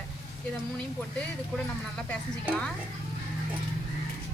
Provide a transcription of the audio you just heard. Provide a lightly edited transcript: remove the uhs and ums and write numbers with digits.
இதை மூணையும் போட்டு இது கூட நம்ம நல்லா பிசைஞ்சிக்கலாம்.